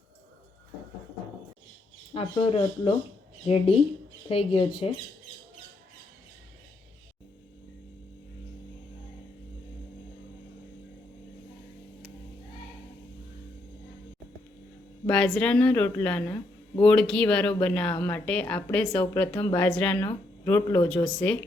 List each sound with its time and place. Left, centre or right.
2.1 s speech: left
15.0 s a woman's voice: centre